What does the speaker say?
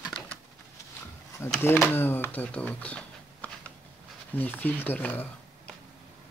Отдельно вот это вот не фильтр, а.